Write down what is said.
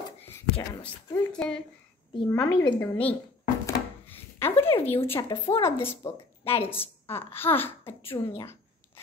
Geronimo Stilton, The Mummy with No Name. I'm going to review chapter 4 of this book, that is, Aha, Petrunia.